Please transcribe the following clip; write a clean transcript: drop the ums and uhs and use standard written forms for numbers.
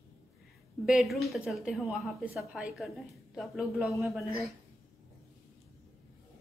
Bedroom. तो चलते हैं वहाँ पे सफाई करने, तो आप लोग ब्लॉग में बने रहे।